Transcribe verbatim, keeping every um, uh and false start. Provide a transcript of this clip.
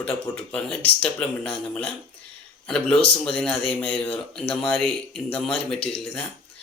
போட்டால் போட்டிருப்பாங்க. டிஸ்டர்ப்லாம் பண்ணாது நம்மளை. அந்த ப்ளவுஸும் பார்த்திங்கன்னா அதே மாதிரி வரும். இந்த மாதிரி இந்த மாதிரி மெட்டீரியல் தான்.